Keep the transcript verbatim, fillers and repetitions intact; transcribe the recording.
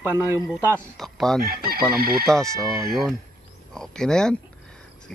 Takpan na yung butas. Takpan, takpan ang butas. Oh, yun. Okay na yan.